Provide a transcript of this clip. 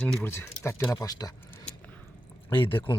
চিংড়ি পড়েছে, চারটে না পাঁচটা। এই দেখুন।